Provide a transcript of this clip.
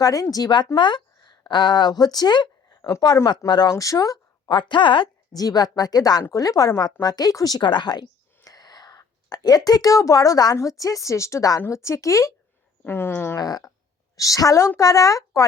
করেন জীবাত্মা হচ্ছে পরমাত্মার অংশ, অর্থাৎ জীবাত্মাকে দান করলে পরমাত্মাকেই খুশি করা হয়। এর থেকেও বড় দান হচ্ছে, শ্রেষ্ঠ দান হচ্ছে কি, শালঙ্কারা।